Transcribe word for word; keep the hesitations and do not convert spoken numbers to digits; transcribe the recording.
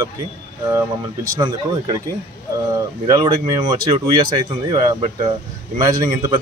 క్లబ్కి మమ్మల్ని పిలిచినందుకు ఇక్కడికి. మిర్యాలగూడకి మేము వచ్చి టూ ఇయర్స్ అవుతుంది, బట్ ఇమాజినింగ్ ఇంత పెద్ద.